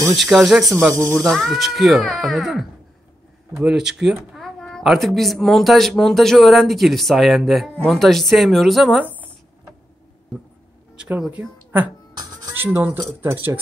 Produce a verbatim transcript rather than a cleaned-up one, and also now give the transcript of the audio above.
Bunu çıkaracaksın bak, bu buradan bu çıkıyor. Anladın mı? Bu böyle çıkıyor. Artık biz montaj montajı öğrendik Elif sayende. Montajı sevmiyoruz ama. Çıkar bakayım. Heh. Şimdi onu takacaksın.